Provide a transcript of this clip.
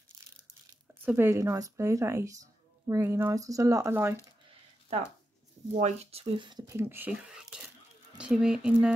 That's a really nice blue, that is really nice. There's a lot of like that white with the pink shift to it in there.